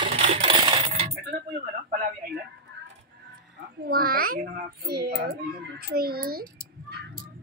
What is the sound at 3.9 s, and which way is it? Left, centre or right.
A child's voice, right.